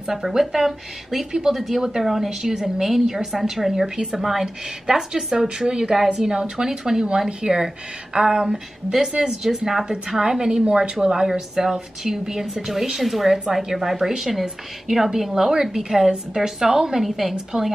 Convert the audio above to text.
Suffer with them. Leave people to deal with their own issues and maintain your center and your peace of mind. That's just so true, you guys. You know, 2021 here, this is just not the time anymore to allow yourself to be in situations where it's like your vibration is, you know, being lowered because there's so many things pulling